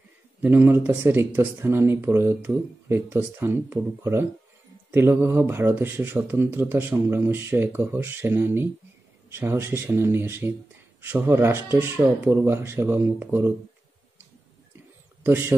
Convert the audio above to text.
2 নম্বৰত আছে ৰিক্তস্থানানি পূৰয়তু, ৰিক্তস্থান পূৰ কৰা। তিলকঃ ভাৰতস্য স্বতন্ত্ৰতা সংগ্ৰামস্য একঃ সেনানী, সাহসী সেনানী আসীৎ। সঃ ৰাষ্ট্ৰস্য অপূৰ্বাঃ সেবামকৰোৎ। তস্য।